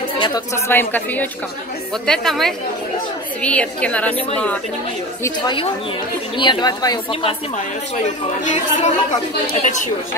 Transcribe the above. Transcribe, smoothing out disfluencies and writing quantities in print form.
Я тут со своим кофеечком. Вот это мы Светкина рассматриваем. Это не мое. Не твое? Нет, это не Нет, давай твое пока. Снимай, снимай, я свое положу. Все равно как. Это чье?